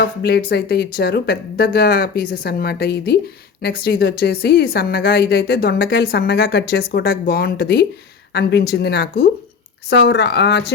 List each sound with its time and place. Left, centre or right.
0.2 s a woman's voice: left